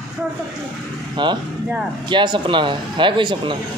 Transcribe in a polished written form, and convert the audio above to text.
हाँ, क्या सपना है? है कोई सपना?